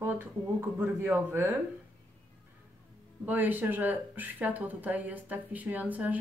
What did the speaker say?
Pod łuk brwiowy. Boję się, że światło tutaj jest tak fisujące, że